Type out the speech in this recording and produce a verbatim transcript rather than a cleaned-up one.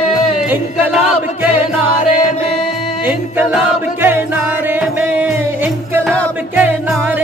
इनकलाब के नारे में, इनकलाब के नारे में, इनकलाब के नारे।